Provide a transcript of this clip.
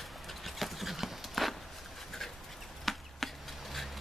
(no speech)